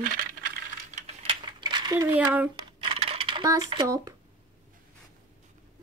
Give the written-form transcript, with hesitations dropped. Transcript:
Here we are, bus stop.